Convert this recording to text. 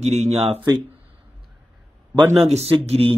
Ssegirinya afe. Bannange, Ssegirinya.